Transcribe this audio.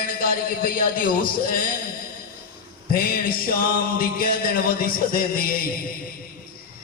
کر کے پئی آہدی، حسین، بھیݨ شام دی قیدݨ ودی سݙیندی ہئی۔